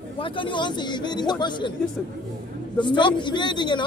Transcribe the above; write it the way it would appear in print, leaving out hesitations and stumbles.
Why can't you answer? You're evading the question. Listen. Stop evading and